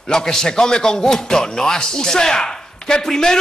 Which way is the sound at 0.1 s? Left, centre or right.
Centre.